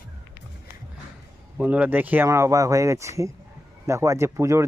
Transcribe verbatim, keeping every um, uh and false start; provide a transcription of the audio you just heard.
বন্ধুরা, দেখি আমরা অবাক হয়ে গেছি। দেখো, আজ যে পুজোর।